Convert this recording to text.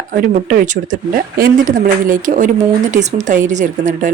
ഒരു മുട്ട ഒഴിച്ചു കൊടുത്തിട്ടുണ്ട്. എന്നിട്ട് നമ്മളിതിലേക്ക് ഒരു 3 ടീസ്പൂൺ തൈര് ചേർക്കുന്നുണ്ട്.